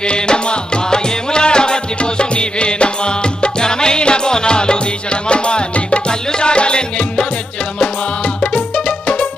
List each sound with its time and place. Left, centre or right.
0.1 s music: left
8.4 s music: left